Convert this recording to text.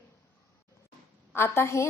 आता हे.